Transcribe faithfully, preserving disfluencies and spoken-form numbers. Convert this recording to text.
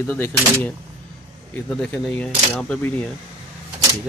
इधर देखे नहीं है, इधर देखे नहीं है, यहाँ पे भी नहीं है, ठीक है।